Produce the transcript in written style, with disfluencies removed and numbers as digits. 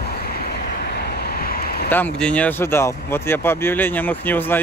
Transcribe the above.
Там, где не ожидал. Вот я по объявлениям их не узнаю.